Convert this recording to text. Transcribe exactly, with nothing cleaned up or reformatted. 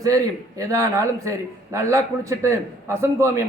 சரி, எதானாலும் சரி, நல்லா குளிச்சுட்டு பசுங்கோமியம்.